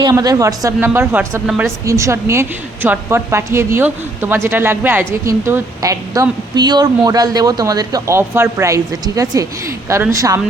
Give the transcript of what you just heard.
আমাদের হোয়াটসঅ্যাপ নাম্বারে স্ক্রিনশট নিয়ে ঝটপট পাঠিয়ে দিও তোমার যেটা লাগবে। আজকে কিন্তু একদম পিওর মোডাল দেবো তোমাদেরকে অফার প্রাইসে, ঠিক আছে? কারণ সামনে।